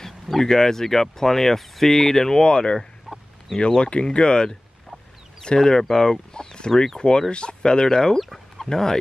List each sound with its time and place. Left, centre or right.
0.0 s speech: centre
8.2 s chicken: centre
8.6 s speech: centre